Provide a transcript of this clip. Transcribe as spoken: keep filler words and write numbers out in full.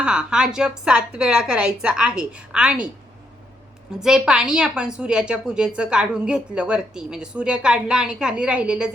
हा जप सात वेळा करायचा आहे. आणि जे पाणी आपण सूर्याच्या पूजेचं काढून घेतलं वरती, म्हणजे सूर्य काढला आणि खाली राहिलेलं.